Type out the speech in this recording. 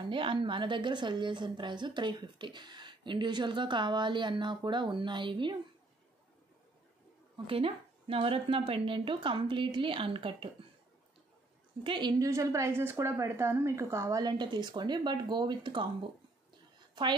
అండి. అండ్ మన దగ్గర సెల్ చేసిన ప్రైస్ 350. ఇండివిజువల్గా కావాలి అన్నా కూడా ఉన్నాయి ఇవి. ఓకేనా? నవరత్న pendant completely uncut. Okay, individual prices కూడా పెడతాను, మీకు కావాలంటే తీసుకోండి. But go with combo. 5.